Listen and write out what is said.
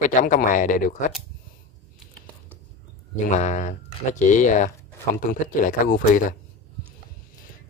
Cá chấm, cá mè đều được hết. Nhưng mà nó chỉ không tương thích với lại cá rô phi thôi.